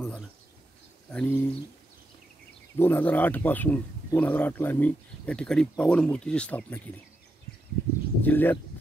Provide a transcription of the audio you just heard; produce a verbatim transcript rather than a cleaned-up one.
झालं आणि दोन हजार आठपासून दोन हजार आठला आम्ही या ठिकाणी पावनमूर्तीची स्थापना केली. जिल्ह्यात.